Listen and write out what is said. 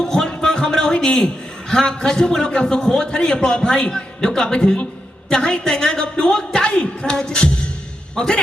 ทุกคนฟังคำเราให้ดี หากใครช่วยพวกเรากลับสุโขทัยได้อย่างปลอดภัย เดี๋ยวกลับไปถึง จะให้แต่งงานกับดวงใจ ใครจะ ของฉัน